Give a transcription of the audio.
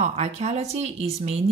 Archaeology is mainly